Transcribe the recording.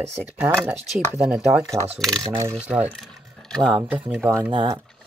At £6, that's cheaper than a die cast with these, and I was like, wow, I'm definitely buying that.